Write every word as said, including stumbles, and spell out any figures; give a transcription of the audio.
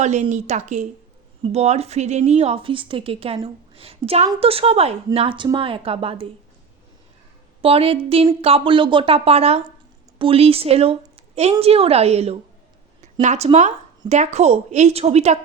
বলেনি তাকে বর ফেরেনি অফিস থেকে কেন? জানতো সবাই, নাচমা একা বাদে। পরের দিন কাঁপল গোটা পাড়া, পুলিশ এলো, এনজিওরা এলো। নাচমা, দেখো এই ছবিটা।